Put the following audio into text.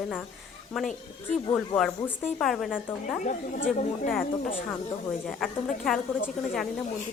না, মানে কি বলবো আর বুঝতেই পারবে না তোমরা যে মনটা এতটা শান্ত হয়ে যায়। আর তোমরা খেয়াল করেছো কিনা জানি না, মন্দির।